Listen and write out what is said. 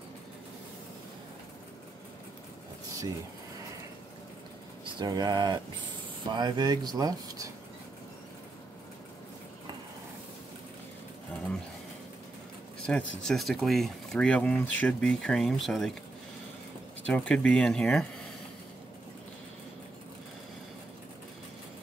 Let's see. Still got 5 eggs left. Like I said, statistically, 3 of them should be cream, so they still could be in here.